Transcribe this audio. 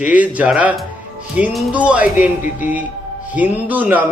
যারা হিন্দু আইডেন্টিটি, হিন্দু নামে।